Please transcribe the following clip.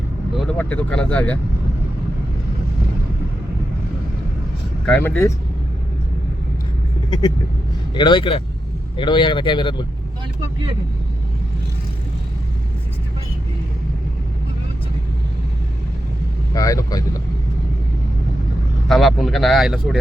एवढं मोठ्या दुकानात जाऊया. काय म्हणलीस? इकडे बघ, इकडे इकडे बघ, एकदा कॅमेऱ्यात बघ. काय नको आहे तुला? थांब, आपण का नाही आईला सोडूया.